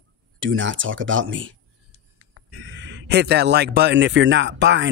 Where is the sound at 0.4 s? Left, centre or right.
Right.